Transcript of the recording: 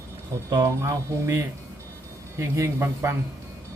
ข้าวตองเอาพรุ่งนี้ เฮงๆ ปังๆ